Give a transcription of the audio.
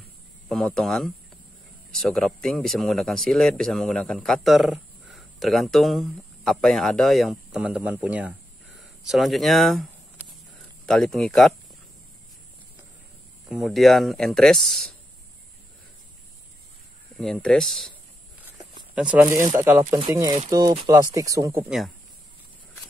Pemotongan pisau grafting bisa menggunakan silet, bisa menggunakan cutter, tergantung apa yang ada yang teman-teman punya. Selanjutnya tali pengikat, kemudian entres, ini entres. Dan selanjutnya yang tak kalah pentingnya itu plastik sungkupnya.